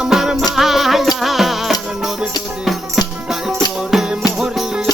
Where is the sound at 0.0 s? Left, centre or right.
Centre.